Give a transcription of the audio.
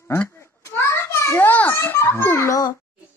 Hah? Yo, pulo.